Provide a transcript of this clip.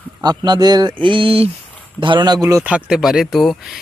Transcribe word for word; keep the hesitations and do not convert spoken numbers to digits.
আপনাদের এই ধারণাগুলো থাকতে পারে। তো।